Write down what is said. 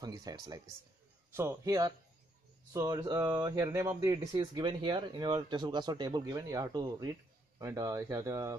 Fungicides like this. So here name of the disease given here in your textbook also table given, you have to read. And here the